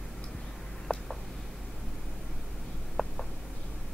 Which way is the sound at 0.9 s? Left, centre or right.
Left.